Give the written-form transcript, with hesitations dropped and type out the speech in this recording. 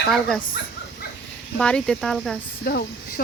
তাল গাছ, বাড়িতে তাল গাছ।